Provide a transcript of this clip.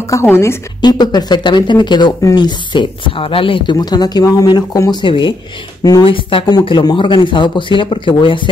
Cajones y pues perfectamente me quedó mi set. Ahora les estoy mostrando aquí más o menos cómo se ve. No está como que lo más organizado posible porque voy a hacer